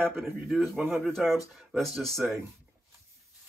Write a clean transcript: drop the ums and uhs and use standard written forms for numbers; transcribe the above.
Happen if you do this 100 times? Let's just say